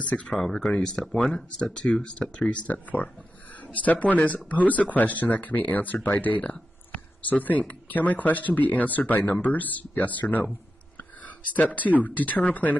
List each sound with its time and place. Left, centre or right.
0.3 s speech: centre
1.0 s speech: centre
1.3 s speech: centre; by 12.7 s left